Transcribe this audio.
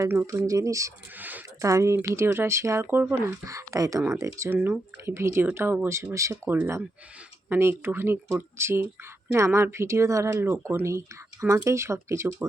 নতুন জিনিস, তা আমি ভিডিওটা শেয়ার করব না, তাই তোমাদের জন্য এই ভিডিওটাও বসে বসে করলাম। মানে একটুখানি করছি, মানে আমার ভিডিও ধরার লোকও নেই, আমাকেই সব কিছু।